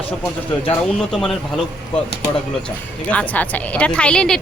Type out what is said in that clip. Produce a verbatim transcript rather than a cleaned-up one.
চারশো পঞ্চাশ টাকা, যারা উন্নত মানের ভালো প্রোডাক্টগুলো চান, ঠিক আছে? আচ্ছা আচ্ছা, এটা থাইল্যান্ডের।